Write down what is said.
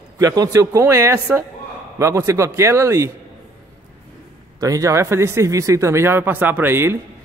O que aconteceu com essa, vai acontecer com aquela ali. Então a gente já vai fazer esse serviço aí também, já vai passar pra ele.